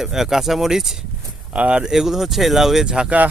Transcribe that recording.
কাঁচামরিচ, আর এগুলো হচ্ছে লাউয়ে ঝাঁকা।